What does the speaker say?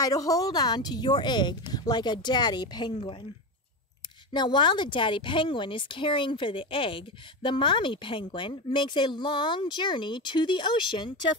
To hold on to your egg like a daddy penguin. Now, while the daddy penguin is caring for the egg, the mommy penguin makes a long journey to the ocean to